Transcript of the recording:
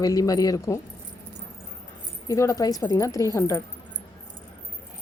வெள்ளி மாதிரியே இருக்கும். இதோட ப்ரைஸ் பார்த்திங்கன்னா 300.